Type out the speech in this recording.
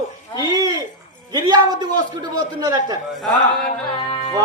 ఈ గిరియావద్దు కోసుకుంటూ పోతున్నదట.